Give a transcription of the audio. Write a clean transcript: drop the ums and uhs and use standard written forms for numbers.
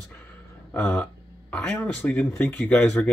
I honestly didn't think you guys were going